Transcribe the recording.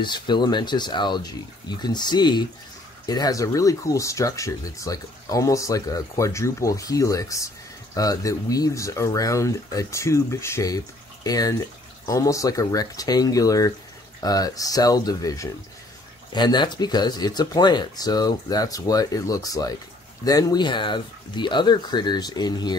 Filamentous algae. You can see it has a really cool structure that's like almost like a quadruple helix that weaves around a tube shape and almost like a rectangular cell division. And that's because it's a plant, so that's what it looks like. Then we have the other critters in here.